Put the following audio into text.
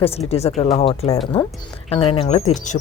ഫെസിലിറ്റീസൊക്കെ ഉള്ള ഹോട്ടലായിരുന്നു. അങ്ങനെ ഞങ്ങൾ തിരിച്ചു.